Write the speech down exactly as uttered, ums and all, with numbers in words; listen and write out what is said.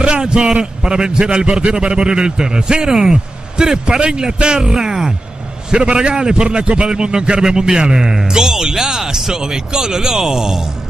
Rashford para vencer al portero, para poner el tercero. Tres para Inglaterra. Cero para Gales por la Copa del Mundo en Carve Mundial. Golazo de Cololó.